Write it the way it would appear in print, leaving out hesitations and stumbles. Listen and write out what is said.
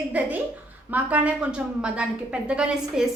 అది మాకానే కొంచెం దానికి పెద్దగానే స్పేస్.